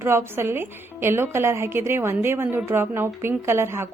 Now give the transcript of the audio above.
ಡ್ರಾಪ್ಸಲ್ಲಿ yellow colour ಹಾಕಿದರೆ ಒಂದೇ ಒಂದು ಡ್ರಾಪ್ ನಾವು ಪಿಂಕ್ ಕಲರ್.